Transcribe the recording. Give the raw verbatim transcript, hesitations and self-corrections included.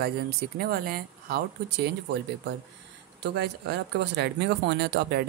Guys हम सीखने वाले हैं how to change wallpaper. तो गाइस अगर आपके पास रेडमी का फ़ोन है तो आप रेडमी।